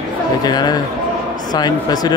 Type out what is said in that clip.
এই যেখানে sign president.